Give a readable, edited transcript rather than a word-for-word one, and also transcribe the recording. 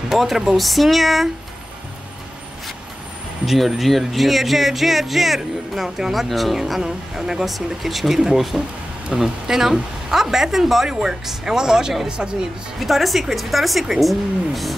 Outra bolsinha. Dinheiro, dinheiro, dinheiro, dinheiro, dinheiro, dinheiro. Não, tem uma notinha. Não. Ah, não. É o negocinho daqui, etiqueta. Tem outro bolso, não? Ah, não. Tem não? Ah, Bath and Body Works. É uma loja aqui dos Estados Unidos. Victoria's Secret, Victoria's Secret.